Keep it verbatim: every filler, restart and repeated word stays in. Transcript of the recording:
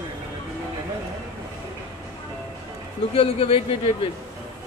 Look here, look here, wait, wait, wait, wait.